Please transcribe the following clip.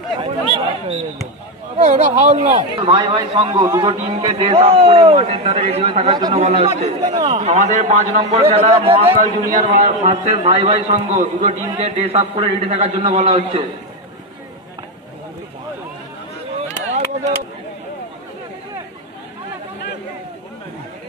ভাই ভাই সংঘ দুটো টিমকে ড্রেস আপ করে মাঠের ধারে রেডি হয়ে থাকার জন্য বলা হচ্ছে। আমাদের 5 নম্বর খেলা মহাকাল জুনিয়র ভার্সেস ভাই ভাই সংঘ, দুটো টিমকে ড্রেস আপ করে রেডি থাকার জন্য বলা হচ্ছে।